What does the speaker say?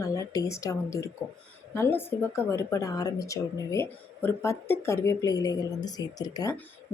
நல்லா டேஸ்ட்டாக வந்து இருக்கும். நல்லா சிவக்க வறுபட ஆரம்பித்த உடனே ஒரு 10 கருவேப்பிலை இலைகள் வந்து சேர்த்துருக்கேன்.